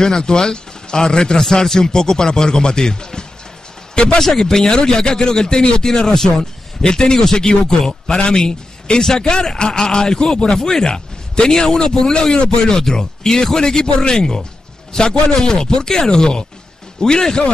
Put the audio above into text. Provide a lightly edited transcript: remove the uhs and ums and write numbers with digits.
Actual a retrasarse un poco para poder combatir. ¿Qué pasa? Que Peñarol, y acá creo que el técnico tiene razón, el técnico se equivocó, para mí, en sacar al juego por afuera. Tenía uno por un lado y uno por el otro. Y dejó el equipo rengo. Sacó a los dos. ¿Por qué a los dos? Hubiera dejado